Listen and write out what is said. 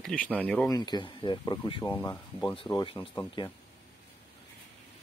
Отлично, они ровненькие, я их прокручивал на балансировочном станке.